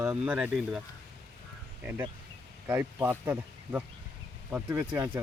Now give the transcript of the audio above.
ഒന്നര അടി ഉണ്ട്. ഇതാ എന്റെ കൈ പത്തത, ഇതാ പത്ത് വെച്ച് കാണിച്ചു.